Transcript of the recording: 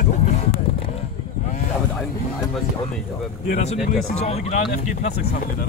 Ja, mit allem weiß ich auch nicht. Aber Hier, das sind übrigens diese originalen FG Plastics Zahnräder.